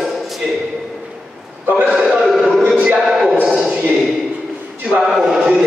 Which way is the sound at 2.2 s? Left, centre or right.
Centre.